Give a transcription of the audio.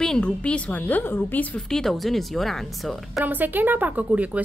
In rupees வந்து ₹50,000 is your answer. நம்ம செகண்டாக பார்க்கக்கூடிய